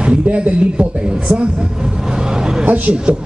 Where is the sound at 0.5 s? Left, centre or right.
Right.